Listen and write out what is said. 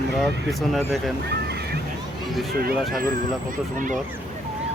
আমরা পিছনে দেখেন দৃশ্যগুলা, সাগরগুলা কত সুন্দর।